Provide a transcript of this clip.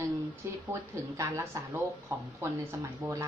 ที่พูดถึงการรักษาโรคของคนในสมัยโบราณ